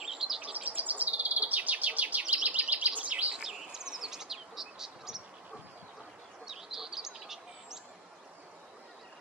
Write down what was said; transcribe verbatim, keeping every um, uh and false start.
(no speech)